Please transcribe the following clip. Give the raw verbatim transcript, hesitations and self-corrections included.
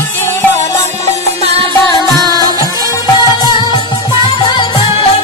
केवलम बाबा नाम।